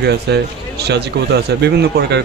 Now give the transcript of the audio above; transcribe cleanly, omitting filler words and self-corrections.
আছে, সিরাজি কবুতর আছে, বিভিন্ন প্রকার।